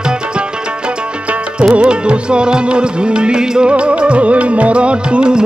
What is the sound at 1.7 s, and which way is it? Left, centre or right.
Music, right.